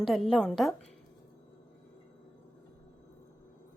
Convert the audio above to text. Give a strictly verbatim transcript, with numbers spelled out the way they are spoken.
എല്ലാം ഉണ്ട്.